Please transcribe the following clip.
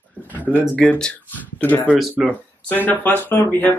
Let's get to the first floor. So in the first floor we have